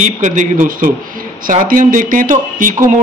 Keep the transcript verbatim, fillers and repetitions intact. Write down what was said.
कर देगी दोस्तों। साथ ही हम देखते हैं तो इको मोड।